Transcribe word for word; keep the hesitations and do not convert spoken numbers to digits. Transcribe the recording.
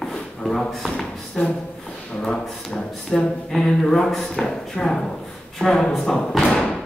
A rock step, step, a rock step, step, and a rock step, travel, travel, stomp.